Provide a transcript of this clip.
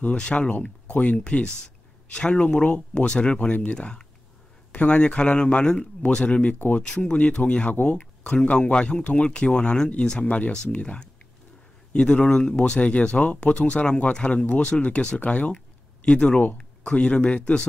샬롬, go in peace, 샬롬으로 모세를 보냅니다. 평안히 가라는 말은 모세를 믿고 충분히 동의하고 건강과 형통을 기원하는 인사말이었습니다. 이드로는 모세에게서 보통 사람과 다른 무엇을 느꼈을까요? 이드로, 그 이름의 뜻은